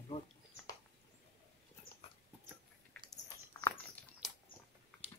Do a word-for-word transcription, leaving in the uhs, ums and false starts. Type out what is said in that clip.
Good.